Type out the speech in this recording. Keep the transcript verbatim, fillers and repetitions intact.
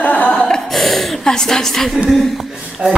다시 다시 다시.